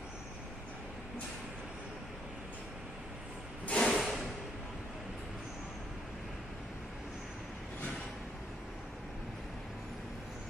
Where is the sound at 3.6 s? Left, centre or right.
Centre.